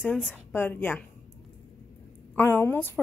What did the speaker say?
But yeah, I almost